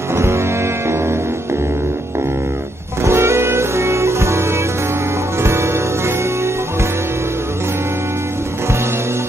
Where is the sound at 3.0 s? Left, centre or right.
Right.